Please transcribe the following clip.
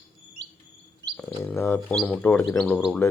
இந்த இப்போ ஒன்று முட்டை உடச்சிட்டேன் ப்ரோ. உள்ளே.